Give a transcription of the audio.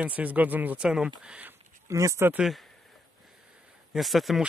Więcej zgodzą z oceną. Niestety muszę.